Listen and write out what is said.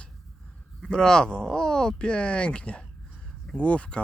Brawo, o pięknie. Główka.